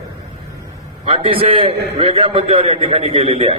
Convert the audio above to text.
अतिशय वेगळ्या मुद्द्यावर या ठिकाणी गेलेली आहे.